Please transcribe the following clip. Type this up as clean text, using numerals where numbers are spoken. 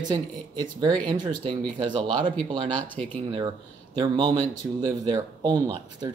It's very interesting because a lot of people are not taking their moment to live their own life. They're